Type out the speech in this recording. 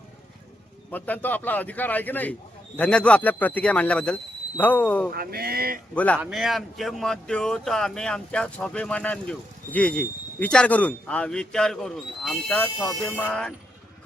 मतदान तो आपला अधिकार आहे की नाही? धन्यवाद भाऊ आपल्या प्रतिक्रिया मांडल्याबद्दल. भाऊ, आम्ही बोला. आम्ही आमचे मत देऊ तर आम्ही आमच्या स्वाभिमानान देऊ. जी जी विचार करून. हा, विचार करून आमचा स्वाभिमान.